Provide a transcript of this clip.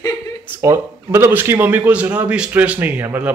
और मतलब उसकी मम्मी को ज़रा भी स्ट्रेस नहीं है, मतलब।